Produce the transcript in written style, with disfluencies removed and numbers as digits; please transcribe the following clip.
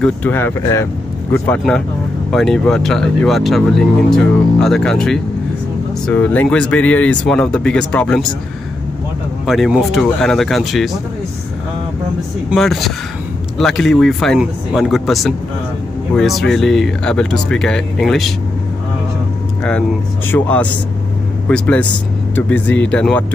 Good to have a good partner when you are traveling into other country. So language barrier is one of the biggest problems when you move to another country. Water is from the sea. But luckily we find one good person who is really able to speak English and show us which place to visit and what to.